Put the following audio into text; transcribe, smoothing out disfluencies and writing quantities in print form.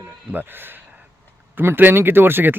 बरं, तुम्ही ट्रेनिंग किती वर्ष घेतलं?